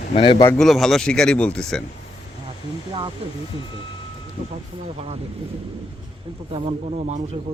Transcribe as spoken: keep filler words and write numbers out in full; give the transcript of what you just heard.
মানে বাঘগুলো ভালো শিকারই বলতেছেন। হ্যাঁ, তিনটে আছে, দুই তিনটে তো সবসময় ভাড়া দেখতেছি, কিন্তু তেমন কোনো মানুষের।